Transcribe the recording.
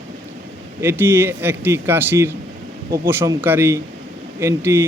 এটি একটি কাশির উপশমকারী অ্যান্টি।